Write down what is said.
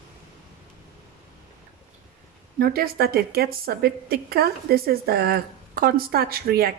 Notice that it gets a bit thicker. This is the cornstarch reacting.